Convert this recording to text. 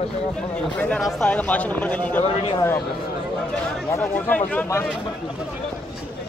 पहला रास्ता आएगा 5 नंबर गली का।